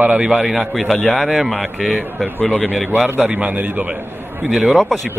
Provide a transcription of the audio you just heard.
Far arrivare in acque italiane, ma che per quello che mi riguarda rimane lì dov'è. Quindi l'Europa si